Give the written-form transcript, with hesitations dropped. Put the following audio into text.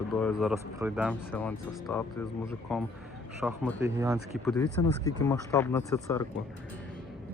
Зараз пройдемося, вон ця статуя з мужиком, шахмати гігантські. Подивіться, наскільки масштабна ця церква.